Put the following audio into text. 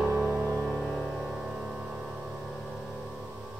(no speech)